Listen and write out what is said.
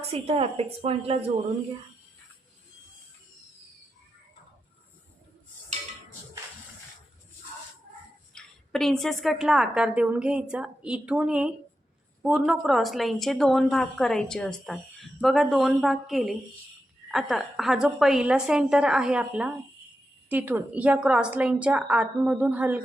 इथं ॲपेक्स पॉईंटला जोडून घ्या. प्रिन्सेस कटला आकार देऊन घ्यायचा. इथून हे पूर्ण क्रॉस लाईनचे दोन भाग करायचे असतात. बघा, दोन भाग केले. आता हा जो पहिला सेंटर आहे आपला, तिथून या क्रॉस लाईनच्या आतमधून हलका.